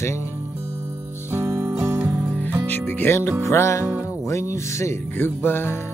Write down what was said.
She began to cry when you said goodbye.